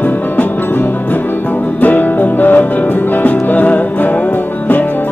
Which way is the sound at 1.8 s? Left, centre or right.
Left.